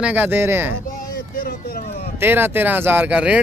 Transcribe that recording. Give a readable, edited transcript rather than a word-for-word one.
का दे रहे हैं? 13-13 हजार का रेट।